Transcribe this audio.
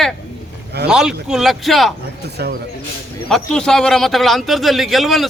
4,10,000 ಮತಗಳ ಅಂತರದಲ್ಲಿ ಗೆಲುವನ್ನು.